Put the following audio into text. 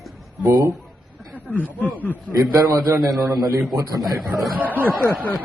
బూ ఇద్దరి మధ్యలో నేను నలిగిపోతున్నా ఇప్పుడు.